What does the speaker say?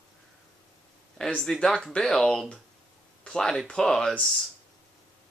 As the duck-billed platypus.